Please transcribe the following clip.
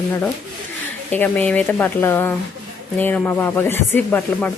ఇక మేమైతే బట్టలు, నేను మా పాప కలిసి బట్టలు.